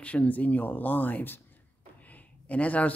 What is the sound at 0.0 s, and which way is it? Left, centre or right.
Speech, left.